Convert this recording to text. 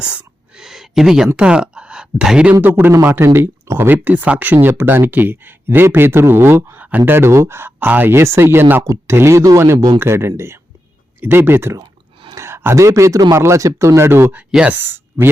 ఇది ఎంత ధైర్యంతో కూడిన మాట అండి. ఒక వ్యక్తి సాక్ష్యం చెప్పడానికి ఇదే పేతురు అంటాడు, ఆ యేసయ్య నాకు తెలియదు అని బొంకాడండి. ఇదే పేతురు. అదే పేతురు మరలా చెప్తున్నాడు, ఎస్.